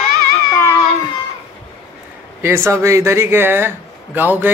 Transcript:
ये सब इधर ही के हैं, गांव के।